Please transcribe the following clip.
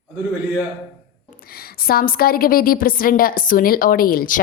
അതൊരു വലിയ സാംസ്കാരിക വേദി പ്രസിഡന്റ് സുനിൽ ഓടയിൽ.